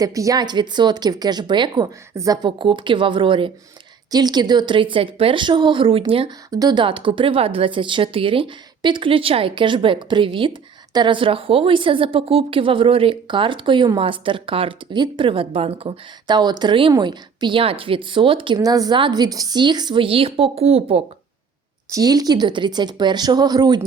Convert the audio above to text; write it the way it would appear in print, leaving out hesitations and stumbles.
5% кешбеку за покупки в Аврорі. Тільки до 31 грудня в додатку Приват24 підключай кешбек Привіт та розраховуйся за покупки в Аврорі карткою MasterCard від Приватбанку та отримуй 5% назад від всіх своїх покупок. Тільки до 31 грудня.